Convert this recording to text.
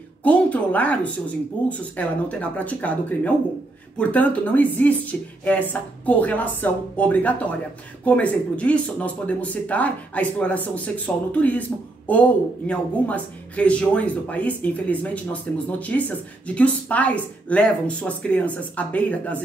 controlar os seus impulsos, ela não terá praticado crime algum. Portanto, não existe essa correlação obrigatória. Como exemplo disso, nós podemos citar a exploração sexual no turismo ou em algumas regiões do país. Infelizmente, nós temos notícias de que os pais levam suas crianças à beira das